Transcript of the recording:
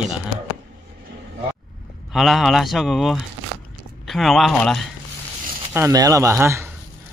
了哈。好了好了，小狗狗，坑上挖好了，把它埋了吧哈。